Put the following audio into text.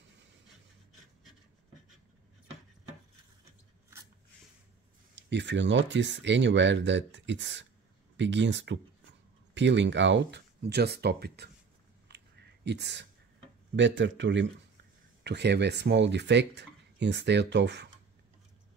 If you notice anywhere that it begins to peeling out, just stop it. It's better to have a small defect instead of